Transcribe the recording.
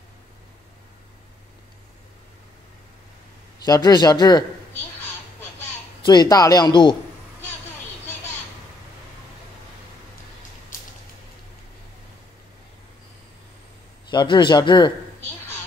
小智，小智。你好，我在。最大亮度。亮度已最大。小智，小智。你好。